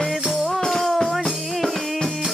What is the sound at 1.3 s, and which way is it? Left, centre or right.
Music, centre.